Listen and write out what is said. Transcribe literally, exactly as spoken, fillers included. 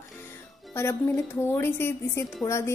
और अब मैंने थोड़ी सी इसे थोड़ा देर।